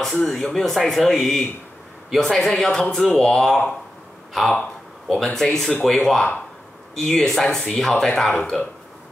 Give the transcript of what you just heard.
师有没有赛车营？有赛车营要通知我哦。好，我们这一次规划1月31号在大鲁阁。